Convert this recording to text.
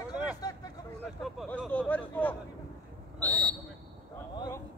Bare stå, bare stå.